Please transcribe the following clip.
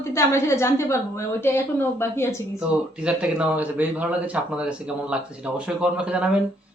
আমরা সেটা জানতে পারবো, ওইটা এখনো বাকি আছে কিছু। তো টিজারটা কিন্তু আমার কাছে বেশ ভালো লাগছে, আপনাদের কাছে কেমন লাগছে সেটা অবশ্যই কমেন্ট বক্সে জানাবেন।